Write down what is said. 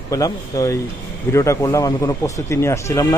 পেলাম, তো এই ভিডিওটা করলাম। আমি কোনো প্রস্তুতি নিয়ে আসছিলাম না।